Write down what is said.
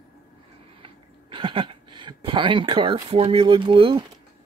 Pinecar formula glue.